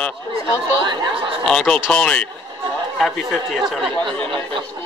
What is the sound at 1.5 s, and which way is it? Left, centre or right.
Speech, centre.